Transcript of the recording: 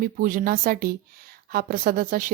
पूजनासाठी हा प्रसादाचा.